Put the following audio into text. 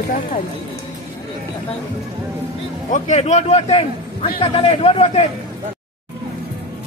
Tahan. Okey, dua-dua tim. Angkat tali, dua-dua tim.